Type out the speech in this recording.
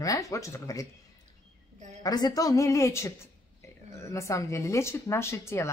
Понимаешь? Вот что говорит. Да. Розетол не лечит, на самом деле, лечит наше тело.